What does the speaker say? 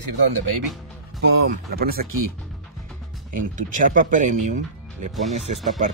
Decir dónde, baby. Pum, la pones aquí. En tu chapa premium, le pones esta parte.